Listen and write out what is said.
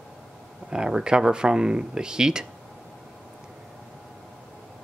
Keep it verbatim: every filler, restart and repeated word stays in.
uh, recover from the heat.